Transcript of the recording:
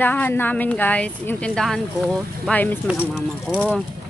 Tindahan namin guys, yung tindahan ko, bahay mismo ng mama ko.